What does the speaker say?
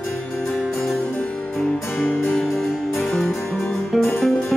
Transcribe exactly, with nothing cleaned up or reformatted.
(no speech)